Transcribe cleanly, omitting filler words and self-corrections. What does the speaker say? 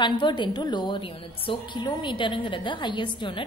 Convert into lower unit. So கிலோமீட்டருங்கிறது highest unit.